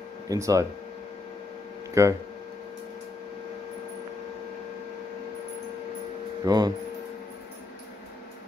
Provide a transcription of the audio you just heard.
Inside. Go. Go on.